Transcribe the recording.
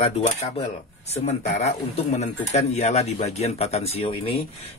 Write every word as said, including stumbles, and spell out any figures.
Dua kabel. Sementara untuk menentukan ialah di bagian potensio ini.